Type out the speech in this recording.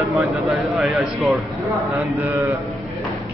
Mind that I score and.